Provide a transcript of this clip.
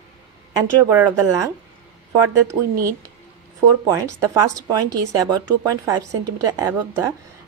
Anterior border of the lung. For that we need 4 points. The first point is about 2.5 cm above the